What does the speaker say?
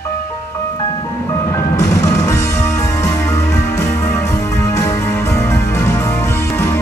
(no speech)